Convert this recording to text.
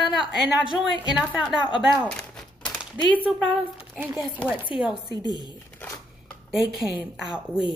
And I joined and I found out about these two products. And guess what TLC did? They came out with